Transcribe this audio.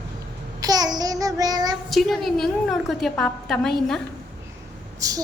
ಕಲ್ಲಿನ ಮೇಲೆ. ಚಿನ್ನು, ನೀನು ಹೆಂಗೆ ನೋಡ್ಕೋತೀಯ ಪಾಪ ತಮ್ಮಯ್ಯನ?